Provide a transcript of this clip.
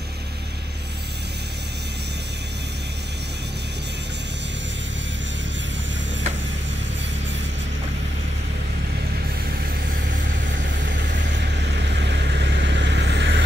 (no speech)